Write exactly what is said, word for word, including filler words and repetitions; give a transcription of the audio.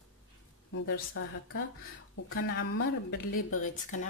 نقرصها هكا وكنعمر باللي بغيت. كنعمر.